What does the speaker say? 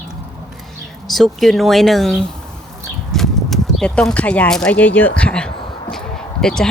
สุกอยู่หน่วยหนึ่ง เดี๋ยวต้องขยายไว้เยอะๆค่ะ เดี๋ยวจะ